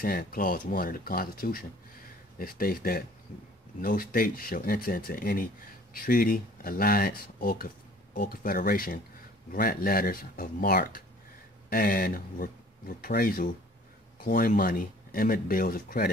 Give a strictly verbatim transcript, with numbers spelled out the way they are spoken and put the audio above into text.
ten, Clause one of the Constitution. It states that no state shall enter into any treaty, alliance, or, or confederation, grant letters of marque and reprisal, coin money, emit bills of credit.